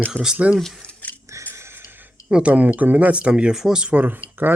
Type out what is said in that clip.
Рослин. Ну, там комбінація, там є фосфор, калій.